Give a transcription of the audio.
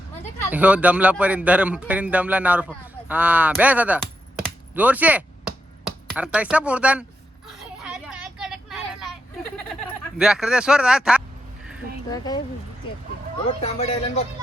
हो दमला पर्यंत धरम पर्यंत दमला नार. हा बेस आता जोरशे. अरे तैसा पोरदान दे अकरा दे स्वर था. बघ तांबडे आले बघ.